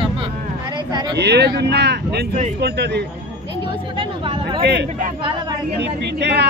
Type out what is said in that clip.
ఏదున్నా నేను చూసుకుంటది. నేను చూసుకుంటా, నువ్వు అంటే నీ బిడ్డ.